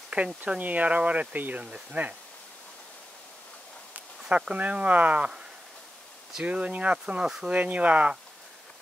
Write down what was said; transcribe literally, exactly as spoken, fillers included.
顕著に現れているんですね。昨年はじゅうにがつの末には。